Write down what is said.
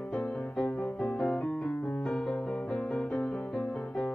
(no speech)